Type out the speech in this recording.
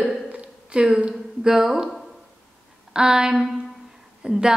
To go. I'm